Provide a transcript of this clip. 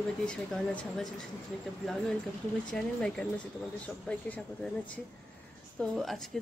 সবাই কেমন আছে? আবার চলে একটা blog. Welcome to my channel my ক্যানভাসে তোমাদের সবাইকে স্বাগত জানাচ্ছি। তো আজকে।